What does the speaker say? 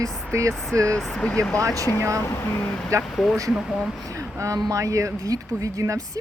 Своє бачення для кожного, має відповіді на всі.